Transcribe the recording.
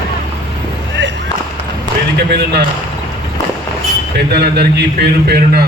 వేదిక మీద ఉన్న పెద్దలందరికీ పేరు పేరున.